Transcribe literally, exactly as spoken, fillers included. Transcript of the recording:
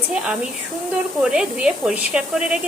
আমি সুন্দর করে ধুয়ে পরিষ্কার করে রেখে।